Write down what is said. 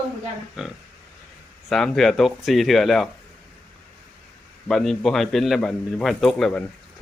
สามเถื่อตกสี่เถื่อแล้ว บัดนี้บ่ให้เป็นแล้วบัดนี้บ่ให้ตกแล้วบัดนี้